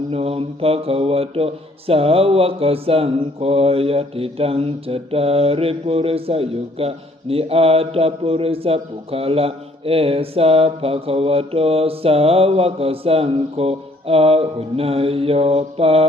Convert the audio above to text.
bhagavato sāvakasaṅgho, yadidaṃ cattāri purisayugāni aṭṭha purisapuggalā, esa bhagavato sāvakasaṅgho, āhuneyyo